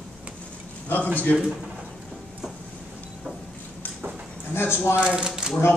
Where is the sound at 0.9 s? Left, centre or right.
Left.